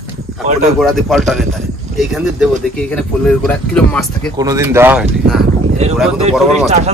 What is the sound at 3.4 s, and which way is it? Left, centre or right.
Speech, centre.